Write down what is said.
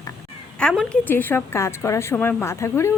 এমনকি যেসব কাজ করার সময় মাথা ঘুরে।